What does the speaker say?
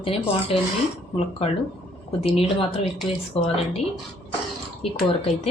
బాగుంటాయండి ములక్కాళ్ళు. కొద్ది నీళ్ళు మాత్రం ఎక్కువ వేసుకోవాలండి ఈ కూరకైతే.